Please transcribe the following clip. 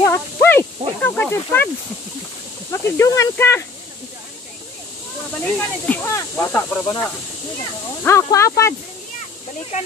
Hoy, ikaw ka jud, Pads. Makigdungan ka. Bata para ba na? Ah, ako apad. Balikan.